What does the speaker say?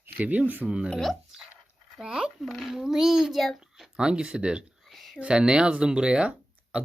Seviyor musun bunları? Evet. Bak ben bunu yiyeceğim. Hangisidir? Şu. Sen ne yazdın buraya?